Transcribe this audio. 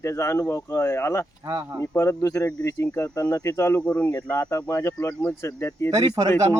त्याचा अनुभव आला. हा हा मी परत दुसऱ्या ड्रेसिंग करताना ते चालू करून घेतलं. आता माझ्या प्लॉटमध्ये सध्या ते तरी फरक दिसतंय. जाणवतो.